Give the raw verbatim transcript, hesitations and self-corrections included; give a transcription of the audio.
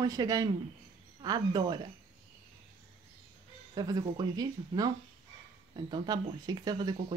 Chegar em mim. Adora. Você vai fazer cocô em vídeo? Não? Então tá bom. Achei que você ia fazer cocô.